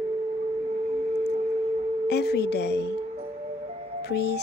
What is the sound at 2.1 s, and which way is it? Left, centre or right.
Speech, left.